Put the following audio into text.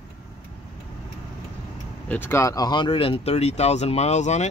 It's got 130,000 miles on it.